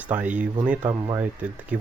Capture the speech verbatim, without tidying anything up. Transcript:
І вони там мають такі.